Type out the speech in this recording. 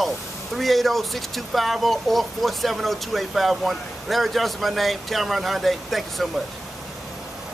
380-6250 or 470-2851. Larry Johnson, my name, Tameron Hyundai. Thank you so much.